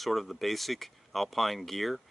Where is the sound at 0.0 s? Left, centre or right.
Centre.